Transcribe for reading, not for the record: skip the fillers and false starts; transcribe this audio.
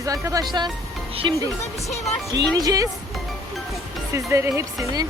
Arkadaşlar, şimdi Şurada bir şey var. Giyineceğiz. Sizlere hepsini.